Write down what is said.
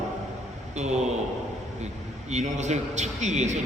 또 이런 것을 찾기 위해서.